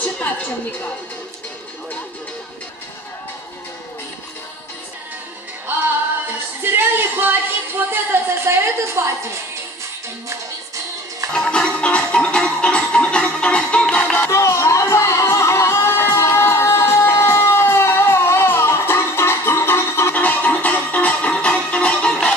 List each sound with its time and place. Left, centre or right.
6.6 s a sound: right
11.3 s music: centre
14.3 s music: left; by 22.3 s centre